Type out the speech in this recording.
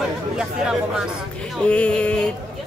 Y hacer algo más.